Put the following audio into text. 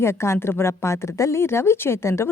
ಕಾಂತ್ರವರ ಪಾತ್ರದಲ್ಲಿ ರವಿಚೇತನ್ ರವರು.